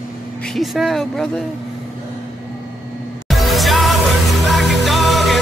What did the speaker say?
Peace out, brother.